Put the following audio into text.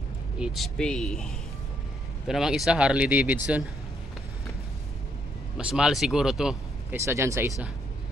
HP. Ito namang isa, Harley Davidson. Mas mahal siguro to kaysa dyan sa isa.